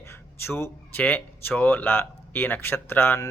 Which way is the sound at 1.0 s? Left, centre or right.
Left.